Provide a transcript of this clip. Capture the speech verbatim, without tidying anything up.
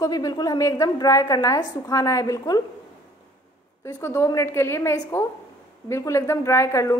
को भी बिल्कुल हमें एकदम ड्राई करना है, सुखाना है बिल्कुल। तो इसको दो मिनट के लिए मैं इसको बिल्कुल एकदम ड्राई कर लूँगी।